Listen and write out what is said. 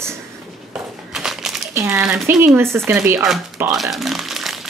And I'm thinking this is going to be our bottom.